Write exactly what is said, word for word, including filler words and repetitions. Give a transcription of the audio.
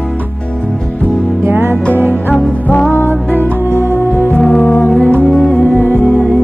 Yeah, I think I'm falling, falling.